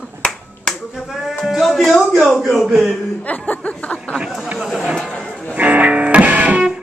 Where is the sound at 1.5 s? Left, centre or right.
Centre.